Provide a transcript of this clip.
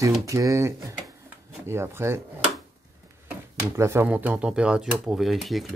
C'est ok. Et après, donc la faire monter en température pour vérifier que